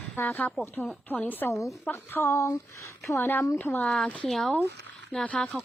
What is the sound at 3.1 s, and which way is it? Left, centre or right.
Speech, left.